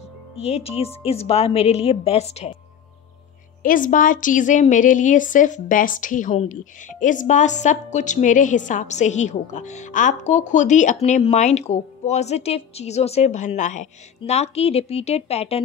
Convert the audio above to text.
ये चीज़ इस बार मेरे लिए बेस्ट है। इस बार चीज़ें मेरे लिए सिर्फ बेस्ट ही होंगी। इस बार सब कुछ मेरे हिसाब से ही होगा। आपको खुद ही अपने माइंड को पॉजिटिव चीज़ों से भरना है, ना कि रिपीटेड पैटर्न।